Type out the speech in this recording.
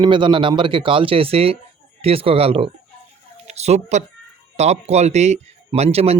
మీద ఉన్న నెంబర్కి కాల్ చేసి తీసుకోగలరు. Super top quality, మంచి మంచి.